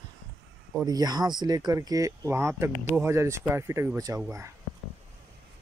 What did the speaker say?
और यहाँ से लेकर के वहाँ तक 2000 स्क्वायर फीट अभी बचा हुआ है।